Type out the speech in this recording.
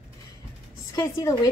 You guys see the way